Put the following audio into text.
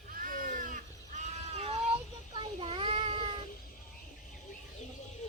এই যে কয়রাম।